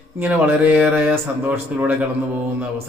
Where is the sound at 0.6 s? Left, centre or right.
Centre.